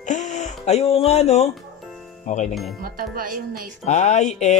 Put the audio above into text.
Ay, oo nga, no? Okay lang yan. Mataba yung night. I